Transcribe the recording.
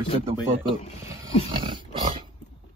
Shut the fuck up.